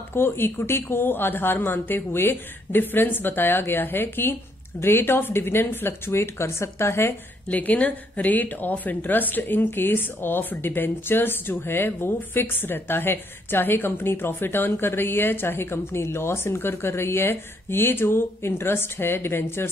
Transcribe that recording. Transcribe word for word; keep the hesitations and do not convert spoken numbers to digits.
आपको इक्विटी को आधार मानते हुए डिफरेंस बताया गया है कि rate of dividend fluctuate कर सकता है, लेकिन rate of interest in case of debentures जो है वो फिक्स रहता है। चाहे company profit earn कर रही है, चाहे company loss incur कर रही है, ये जो इंटरेस्ट है डिबेंचर्स।